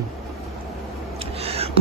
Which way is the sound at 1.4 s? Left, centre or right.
Centre.